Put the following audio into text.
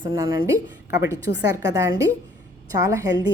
కాబట్టి చూసారు కదా అండి, చాలా హెల్దీ.